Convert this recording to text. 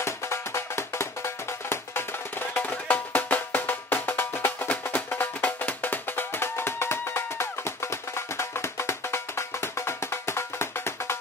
(no speech)